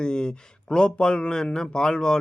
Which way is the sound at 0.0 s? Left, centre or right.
Centre.